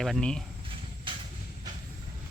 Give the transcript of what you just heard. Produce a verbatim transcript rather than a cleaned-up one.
วันนี้